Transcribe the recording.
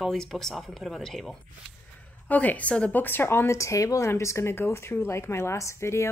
All these books off and put them on the table. Okay, so the books are on the table, and I'm just going to go through like my last video.